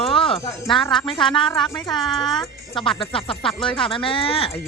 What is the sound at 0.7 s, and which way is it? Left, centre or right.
Speech, centre.